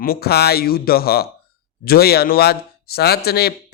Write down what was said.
મુખાયુધ. જોઈએ અનુવાદ. સાચને.